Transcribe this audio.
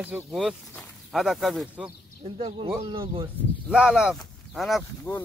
قوس هذا كبير، شوف. انت قول كله قوس. لا لا، أنا قول.